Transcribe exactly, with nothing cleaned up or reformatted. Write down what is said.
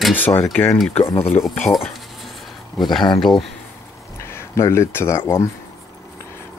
Inside again, you've got another little pot with a handle. No lid to that one.